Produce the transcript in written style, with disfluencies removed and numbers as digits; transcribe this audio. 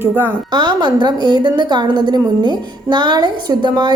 ആ മന്ത്രം ഏതെന്ന് കാണുന്നതിന് മുന്നേ നാളെ ശുദ്ധമായ